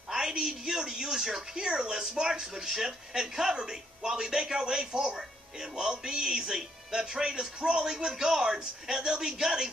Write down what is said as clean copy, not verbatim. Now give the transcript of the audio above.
I need you to use your peerless marksmanship and cover me while we make our way forward. It won't be easy. The train is crawling with guards, and they'll be gunning.